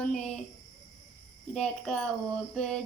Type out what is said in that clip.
দেখা হবে।